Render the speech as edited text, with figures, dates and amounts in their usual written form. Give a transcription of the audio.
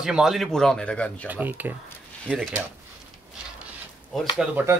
ये माल ही नहीं पूरा होने लगा इंशाल्लाह। ठीक है, ये देखें आप, और इसका दुपट्टा।